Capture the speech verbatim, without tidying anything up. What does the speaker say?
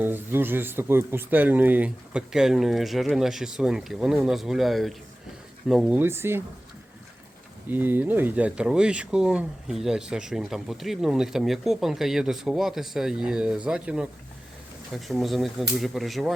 З дуже з такої пустельної, пекельної жари наші свинки. Вони у нас гуляють на вулиці і, ну, їдять травичку, їдять все, що їм там потрібно. У них там є копанка, є де сховатися, є затінок. Так що ми за них не дуже переживаємо.